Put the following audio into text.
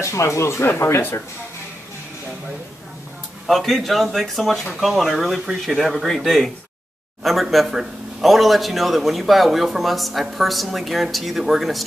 My wheels. Good. How are you, sir? Okay, John, thanks so much for calling. I really appreciate it. Have a great day. I'm Rick Mefford. I want to let you know that when you buy a wheel from us, I personally guarantee that we're going to